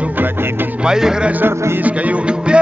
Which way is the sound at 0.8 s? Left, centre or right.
Centre.